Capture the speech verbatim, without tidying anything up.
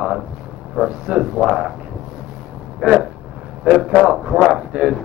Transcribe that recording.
For Sizzlac. If, if Cal crafted.